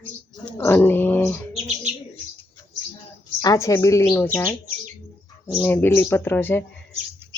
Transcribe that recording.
અને આ છે બીલીનું ઝાડ અને બીલીપત્ર છે.